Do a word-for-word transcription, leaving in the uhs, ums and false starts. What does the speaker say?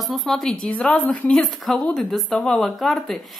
Ну, смотрите, из разных мест колоды доставала карты.